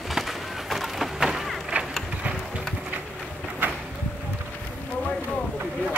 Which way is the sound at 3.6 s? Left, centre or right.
Right.